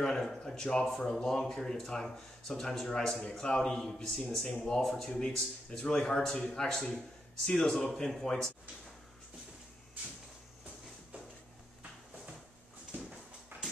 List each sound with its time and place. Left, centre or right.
0.0 s speech: centre